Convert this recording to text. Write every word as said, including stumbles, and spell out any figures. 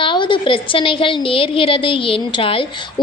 ஏதாவது பிரச்சனைகள் நேர்கிறது என்றால்.